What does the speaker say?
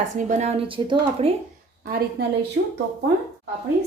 ચાસણી બનાવવાની છે તો આપણે આ રીતના લઈશું તો પણ આપણી.